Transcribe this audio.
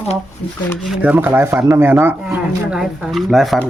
แต่มันก็หลายฝันเนาะแม่เนาะ จ้า หลายฝัน หลายฝัน